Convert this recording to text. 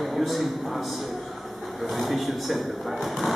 Using as a rehabilitation center. But